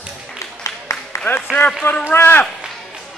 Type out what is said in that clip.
Let's hear for the ref.